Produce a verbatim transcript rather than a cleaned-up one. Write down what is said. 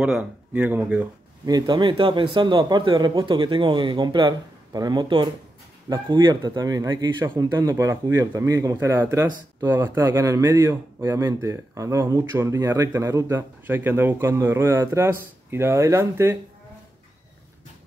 Recuerdan, miren cómo quedó. Miren, también estaba pensando, aparte del repuesto que tengo que comprar para el motor, las cubiertas también, hay que ir ya juntando para las cubiertas. Miren cómo está la de atrás, toda gastada acá en el medio. Obviamente andamos mucho en línea recta en la ruta, ya hay que andar buscando de rueda de atrás y la de adelante.